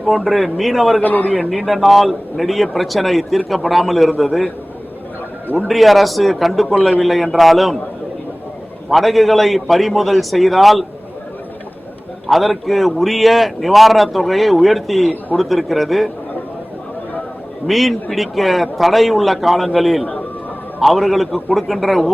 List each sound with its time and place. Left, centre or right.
0.2 s speech: centre
1.0 s a man's voice: left
1.3 s speech: centre
5.6 s speech: centre
8.9 s speech: centre
12.3 s speech: centre
17.7 s speech: centre